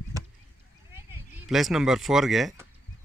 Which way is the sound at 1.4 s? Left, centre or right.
Centre.